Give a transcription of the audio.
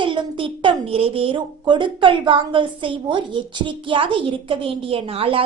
செல்லும் திட்டம் நிறைவேறும். கொடுக்கல் வாங்கல் செய்வோர் எச்சரிக்கையாக இருக்க வேண்டிய நாளாக.